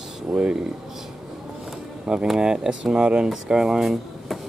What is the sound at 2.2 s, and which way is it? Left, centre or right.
Speech, centre.